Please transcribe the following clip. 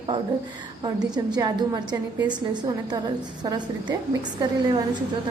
Powder, અડધી ચમચી આદુ મરચાંની પેસ્ટ લઈશું અને તરત સરસ રીતે મિક્સ કરી લેવાનું છે. જો.